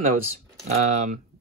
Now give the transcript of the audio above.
Those.